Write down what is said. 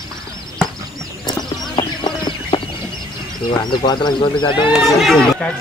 அந்த பாத்திரம் இங்கே வந்து காட்டுவாங்க.